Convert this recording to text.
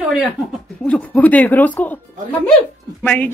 वो देख रहे हो उसको। मम्मी। मैं।